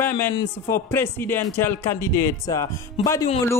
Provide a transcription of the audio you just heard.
Requirements for presidential candidates. M baadiŋolu,